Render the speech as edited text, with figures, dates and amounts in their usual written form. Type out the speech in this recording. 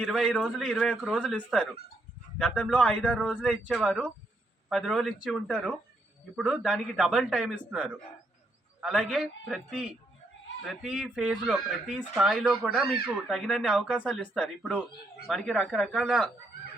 20 రోజులు, 21 రోజులు ఇస్తారు. గతంలో 5-6 రోజులే ఇచ్చేవారు, 10 రోజులు ఇచ్చి ఉంటారు. ఇప్పుడు దానికి డబల్ టైం ఇస్తున్నారు. అలాగే ప్రతి ప్రతి ఫేజ్లో, ప్రతి స్థాయిలో కూడా మీకు తగినన్ని అవకాశాలు ఇస్తారు. ఇప్పుడు మనకి రకరకాల